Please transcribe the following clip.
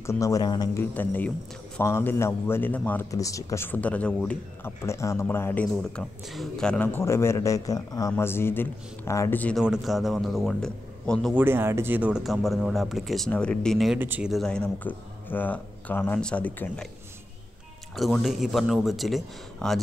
ക്കുന്നവരാണെങ്കിൽ തന്നെയും Fadil അവലിലെ mark list കഷ്ഫു ദർജ കൂടി നമ്മൾ ആഡ് ചെയ്ത് കൊടുക്കണം. കാരണം കുറേ പേരുടെയൊക്കെ ആ മസീദിൽ ആഡ് ചെയ്ത് കൊടുക്കാതെ വന്നതുകൊണ്ട് ഒന്നുകൂടി ആഡ് ചെയ്ത് കൊടുക്കാൻ പറഞ്ഞുകൊണ്ട് ആപ്ലിക്കേഷൻ അവർ ഡിനൈഡ് ചെയ്തതായി നമുക്ക് കാണാൻ സാധിക്കുകയുണ്ടായി. അതുകൊണ്ട് ഈ പറഞ്ഞ രൂപത്തിൽ.